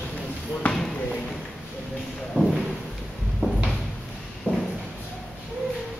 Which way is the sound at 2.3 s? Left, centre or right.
Left.